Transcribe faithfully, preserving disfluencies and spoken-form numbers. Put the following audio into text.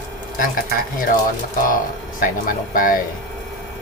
ตั้งกระทะให้ร้อนแล้วก็ใส่น้ำมันลงไป